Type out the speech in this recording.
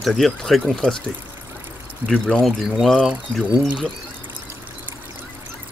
C'est-à-dire très contrasté. Du blanc, du noir, du rouge.